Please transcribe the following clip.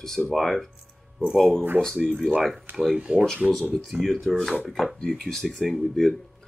To survive. But probably will mostly be like playing Portugal's or the theaters or pick up the acoustic thing we did.